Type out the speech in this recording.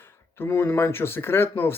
Тому немає нічого секретного.